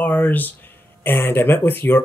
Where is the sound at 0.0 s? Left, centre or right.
Left.